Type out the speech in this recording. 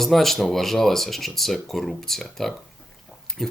Однозначно вважалося, що це корупція. Так? І в